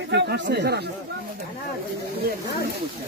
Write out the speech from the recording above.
কাটছে।